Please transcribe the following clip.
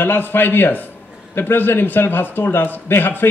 The last 5 years, the president himself has told us they have failed.